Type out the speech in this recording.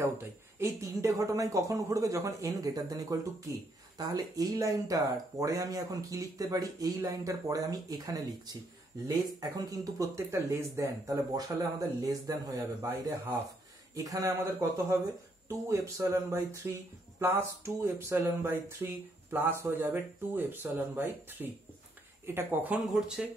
এটাও তাই। এই তিনটে ঘটনাই কখন ঘটবে? যখন n greater than equal to k। তাহলে এই লাইনটার পরে আমি এখন কি লিখতে পারি? এই লাইনটার পরে আমি এখানে লিখছি লেস, এখন কিন্তু প্রত্যেকটা লেস দেন, তাহলে বসালে আমাদের লেস দেন হয়ে যাবে, বাইরে হাফ। এখানে আমাদের কত হবে? 2 epsilon by 3 plus 2 epsilon by 3 plus হয়ে যাবে 2 epsilon by 3। এটা কখন ঘটছে?